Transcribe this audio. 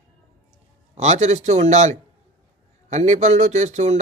ఆచరిస్తూ ఉండాలి. అన్ని పనులు చేస్తూ ఉండాలి.